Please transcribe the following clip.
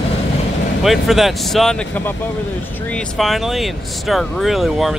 Waiting for that sun to come up over those trees finally and start really warming.